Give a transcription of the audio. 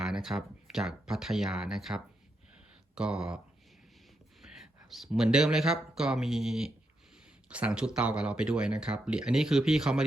นะครับ จากพัทยานะครับ ก็ เหมือนเดิมเลยครับ ก็มี สั่งชุดเตากับเราไปด้วยนะครับอันนี้คือพี่เขามา